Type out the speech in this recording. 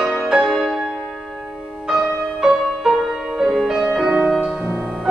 (no speech)